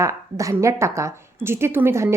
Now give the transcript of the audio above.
धान्यात टाका. जिथे तुम्ही धान्य.